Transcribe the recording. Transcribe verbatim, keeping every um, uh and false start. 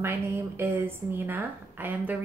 My name is Nina. I am the